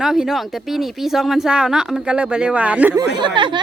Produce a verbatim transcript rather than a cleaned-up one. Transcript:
เนาะพี่น้องแต่ปีนี้ปีสองพันยี่สิบเนาะมันก็เริ่มบริวาร สมัยใหม่